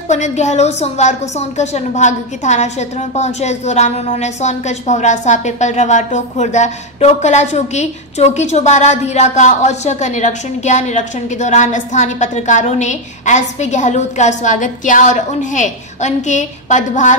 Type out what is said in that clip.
पुनीत गहलोत सोमवार को सोनकच्छ अनुभाग के थाना क्षेत्र में पहुंचे। इस दौरान उन्होंने सोनकच्छ, भवरासा, पीपलरवा, टोक खुर्दा, टोक कला चौकी, चौकी चौबारा, धीरा का औचक निरीक्षण किया। निरीक्षण के दौरान स्थानीय पत्रकारों ने एसपी गहलोत का स्वागत किया और उन्हें उनके पदभार